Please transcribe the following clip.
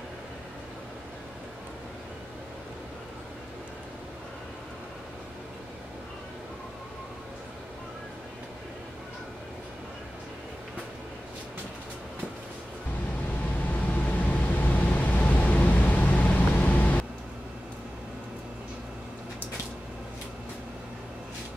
(no speech)